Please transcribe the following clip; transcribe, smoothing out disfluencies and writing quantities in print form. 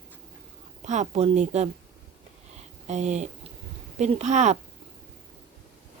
ภาพบนนี้ก็ เป็นภาพ